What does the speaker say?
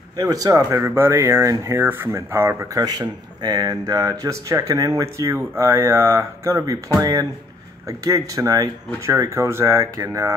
Hey, what's up, everybody? Aaron here from Empower Percussion, and just checking in with you. I gonna be playing a gig tonight with Jerry Kozak and